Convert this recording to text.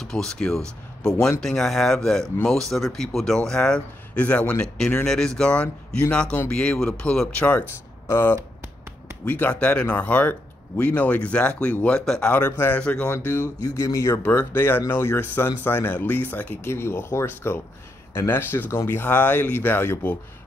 Skills. But one thing I have that most other people don't have is that when the internet is gone, you're not going to be able to pull up charts. We got that in our heart. We know exactly what the outer planets are going to do. You give me your birthday, I know your sun sign at least. I could give you a horoscope. And that's just going to be highly valuable.